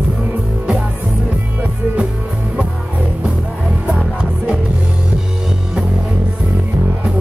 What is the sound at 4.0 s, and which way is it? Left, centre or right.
Music, right.